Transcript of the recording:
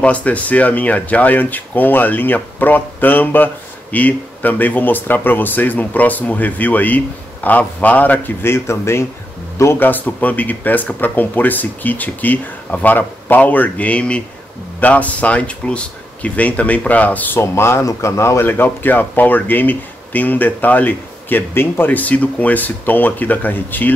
Abastecer a minha Giant com a linha Pro Tamba e também vou mostrar para vocês num próximo review aí a vara que veio também do Gastopan Big Pesca para compor esse kit aqui, a vara Power Game da Saint Plus, que vem também para somar no canal. É legal porque a Power Game tem um detalhe que é bem parecido com esse tom aqui da carretilha.